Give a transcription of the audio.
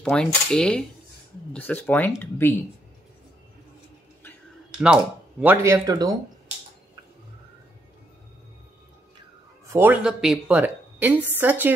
Point A, this is point B. Now what we have to do? Fold the paper in such a